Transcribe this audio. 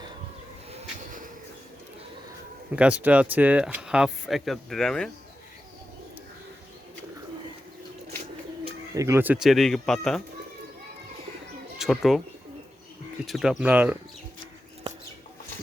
গাছটা আছে হাফ একটা ড্রামে। এগুলো হচ্ছে চেরি পাতা, ছোট কিছুটা আপনার।